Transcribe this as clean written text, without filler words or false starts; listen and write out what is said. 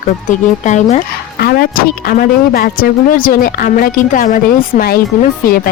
করতে গিয়ে, তাই না? আবার ঠিক আমাদের এই বাচ্চাগুলোর জন্য আমরা কিন্তু আমাদের এই স্মাইলগুলো ফিরে পাই।